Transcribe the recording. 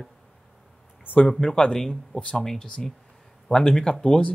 Foi meu primeiro quadrinho, oficialmente, assim, lá em 2014.